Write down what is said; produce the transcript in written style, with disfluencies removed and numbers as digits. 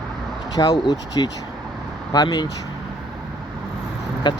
Chciał uczcić pamięć.